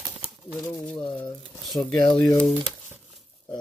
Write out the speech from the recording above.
Little Solgaleo.